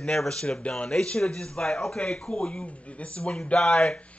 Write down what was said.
Never should have done. They should have just like, okay, cool, this is when you die.